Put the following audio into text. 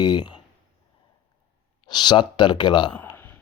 7 तारखेला.